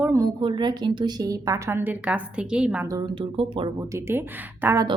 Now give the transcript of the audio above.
মুঘলরা কিন্তু সেই পাঠানদের কাছ থেকেই মান্দরুন দুর্গ পরবর্তীতে তারা।